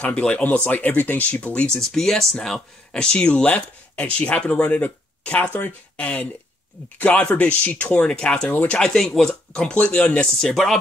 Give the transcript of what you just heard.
Kind of be like almost like everything she believes is BS now. And she left, and she happened to run into Catherine, and God forbid she tore into Catherine, which I think was completely unnecessary. But